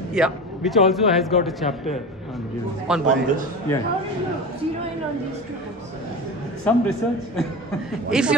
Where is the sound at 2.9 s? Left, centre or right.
Centre.